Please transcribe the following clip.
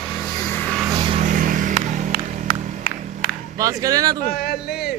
बस करे ना तू।